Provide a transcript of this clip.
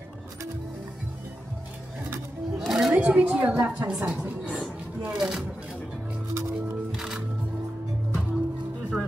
And a little bit to your left hand side, please.